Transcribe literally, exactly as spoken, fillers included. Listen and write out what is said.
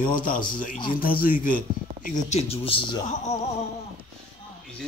花大师啊，以前他是一个一个建筑师啊。哦哦哦哦。以前。